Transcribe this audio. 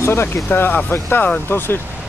Zona que está afectada, entonces.